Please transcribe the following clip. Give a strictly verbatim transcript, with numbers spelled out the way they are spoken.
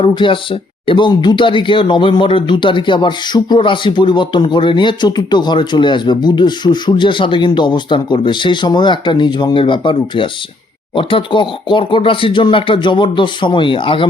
উঠে আসছে। এবং দু তারিখে, নভেম্বরের দু তারিখে আবার শুক্র রাশি পরিবর্তন করে নিয়ে চতুর্থ ঘরে চলে আসবে, বুধ সূর্যের সাথে কিন্তু অবস্থান করবে। সেই সময় একটা নিজভঙ্গের ব্যাপার উঠে আসছে। অর্থাৎ কর্কট রাশির জন্য একটা জবরদস্ত সময় আগামী।